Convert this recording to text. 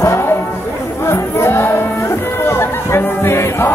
Right? Left.